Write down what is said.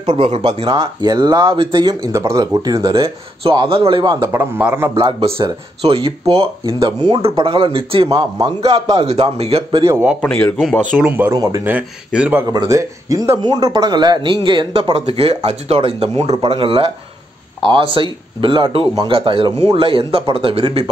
பிரபுகள் பார்த்தீங்கன்னா எல்லா வித்தையும் இந்த படத்தில் கொட்டியிருந்தார். ஸோ அதன் விளைவாக அந்த படம் மரண பிளாக் பஸ்டர். ஸோ இப்போது இந்த மூன்று படங்களும் நிச்சயமாக மங்காத்தாவுக்கு தான் மிகப்பெரிய ஓப்பனிங் இருக்கும், வசூலும் வரும் அப்படின்னு எதிர்பார்க்கப்படுது. இந்த மூன்று படங்களை நீங்கள் எந்த படத்துக்கு அஜித்தோட இந்த மூன்று படங்களில் ஆசை, பில்லா 2, மங்காத்தா இதில் மூணில் எந்த படத்தை விரும்பி